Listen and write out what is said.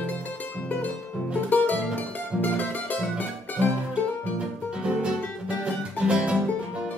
(no speech)